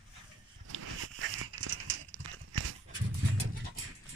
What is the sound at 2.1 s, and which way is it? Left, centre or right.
Horse, right.